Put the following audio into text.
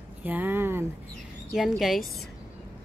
Yan. Yan guys.